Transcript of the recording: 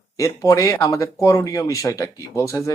এরপরে আমাদের করণীয় বিষয়টা কি বলছে যে